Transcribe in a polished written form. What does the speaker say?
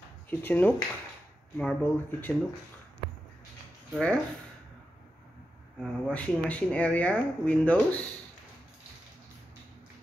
Kitchen nook, marble kitchen nook. Ref, washing machine area, windows.